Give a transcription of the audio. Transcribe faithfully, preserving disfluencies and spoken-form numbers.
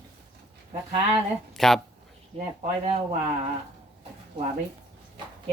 ราคาเลย ครับ แรกปล่อยแล้วว่า ว่าไป